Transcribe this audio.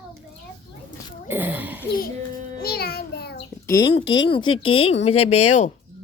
นี่นายเบล กิ้งกิ้งชื่อกิ้งไม่ใช่เบล